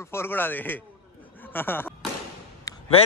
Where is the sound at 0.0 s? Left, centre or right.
Centre.